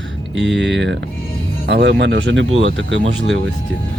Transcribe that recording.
Але в мене вже не було такої можливості.